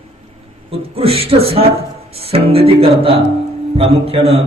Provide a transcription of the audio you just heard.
उत्कृष्ट साथ संगती करता प्रामुख्यानं.